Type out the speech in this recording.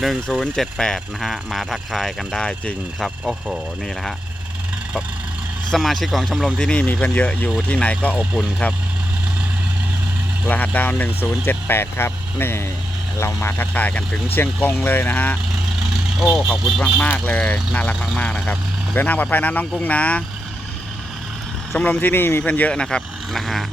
1078 นะฮะ มาทักทายกันได้จริงครับ โอ้โห นี่แหละฮะ สมาชิกของชมรมที่นี่มีเพื่อนเยอะอยู่ที่ไหนก็อบอุ่นครับ รหัสดาว 1078 ครับ นี่เรามาทักทายกันถึงเชียงกงเลยนะฮะ โอ้ ขอบคุณมาก ๆ เลย น่ารักมาก ๆ นะครับ เดินทางปลอดภัยนะน้องกุ้งนะ ชมรมที่นี่มีเพื่อนเยอะนะครับนะฮะ